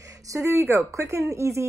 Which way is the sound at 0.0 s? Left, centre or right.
Right.